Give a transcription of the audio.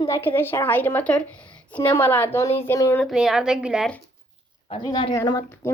Arkadaşlar Hayrimatör sinemalarda, onu izlemeyi unutmayın. Arda Güler. Arda Güler yanıma.